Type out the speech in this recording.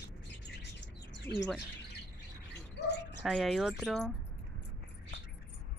Y bueno, ahí hay otro.